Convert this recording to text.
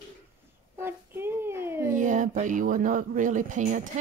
I did. Yeah, but you were not really paying attention.